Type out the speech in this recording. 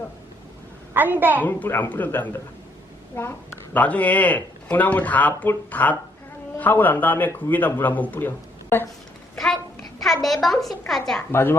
안 돼. 물 안 뿌려도 돼, 안 돼. 왜? 나중에 콩나물 다 하고 난 다음에 그 위에다 물 한번 뿌려. 다 네 번씩 하자. 마지막.